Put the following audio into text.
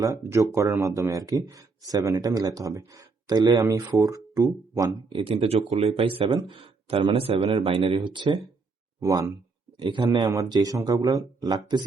যোগ করার মাধ্যমে আর কি 7 এটা মিলাতে হবে। তাইলে আমি 4 2 1 এই তিনটা যোগ করলেই পাই 7, তার মানে 7-এর বাইনারি হচ্ছে 1। এখানে আমার যে সংখ্যাগুলো লাগতেছে।